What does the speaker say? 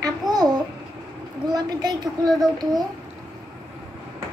আপু, গোলাপিটা একটু খুলে দাও তো।